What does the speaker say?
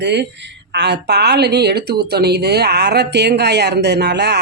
பாலையும் எடுத்து ஊற்றணும். இது அரை தேங்காயாக இருந்ததுனால.